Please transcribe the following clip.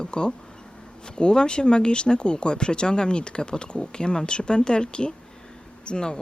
Wkłuwam się w magiczne kółko i przeciągam nitkę pod kółkiem. Mam 3 pętelki. Znowu.